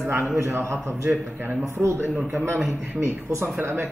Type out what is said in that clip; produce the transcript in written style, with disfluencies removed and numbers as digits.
عن الوجه أو حاطها في جيبتك. يعني المفروض انه الكمامة هي تحميك، خصوصا في الأماكن.